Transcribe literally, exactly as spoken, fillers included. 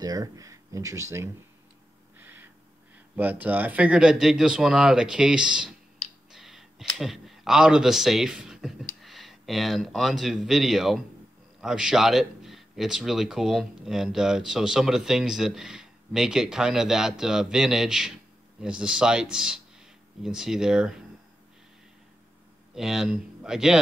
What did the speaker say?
There. Interesting. But uh, I figured I'd dig this one out of the case, out of the safe, and onto video. I've shot it. It's really cool. And uh, so some of the things that make it kind of that uh, vintage is the sights. You can see there. And again,